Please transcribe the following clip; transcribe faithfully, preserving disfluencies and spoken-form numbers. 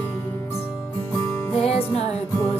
There's no puss.